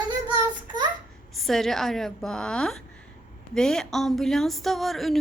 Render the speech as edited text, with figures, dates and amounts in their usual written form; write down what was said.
Başka? Sarı araba ve ambulans da var.